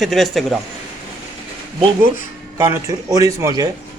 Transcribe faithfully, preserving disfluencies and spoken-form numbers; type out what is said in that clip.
двести грамм. Bulgur, garnitür, oriz moje.